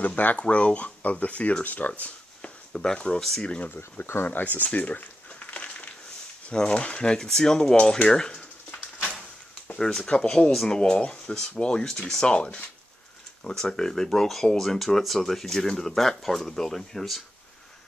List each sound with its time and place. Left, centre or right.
0.0 s speech: left; by 3.4 s centre
4.0 s speech: left
4.6 s a sound: left
6.5 s speech: left
7.8 s a sound: centre
10.0 s speech: left; by 17.2 s centre